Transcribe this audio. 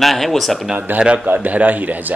है वो सपना धरा का धरा ही रह जाए।